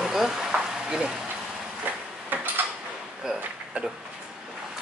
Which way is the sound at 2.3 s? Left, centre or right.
Right.